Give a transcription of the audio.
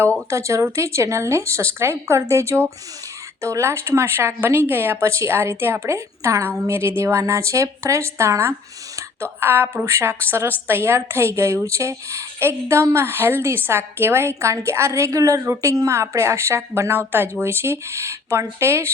તો જરૂરથી ચેનલને સબસ્ક્રાઈબ કરી દેજો. તો લાસ્ટમાં શાક બની ગયા પછી આ રીતે આપણે ધાણા ઉમેરી દેવાના છે, ફ્રેશ ધાણા. તો આ આપણું શાક સરસ તૈયાર થઈ ગયું છે. એકદમ હેલ્ધી શાક કહેવાય, કારણ કે આ રેગ્યુલર રૂટિનમાં આપણે આ શાક બનાવતા જ હોય છીએ, પણ ટેસ્ટ.